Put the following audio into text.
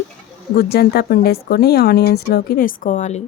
గుజ్జంతా పిండేసుకొని ఆనియన్స్లోకి వేసుకోవాలి.